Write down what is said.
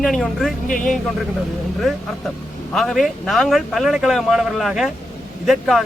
பின்னணி ஒன்று இங்கே இயங்கிக் கொண்டிருக்கின்றது என்று அர்த்தம். ஆகவே நாங்கள் பல்கலைக்கழக மாணவர்களாக இதற்காக.